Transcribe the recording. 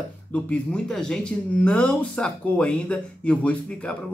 do PIS. Muita gente não sacou ainda e eu vou explicar para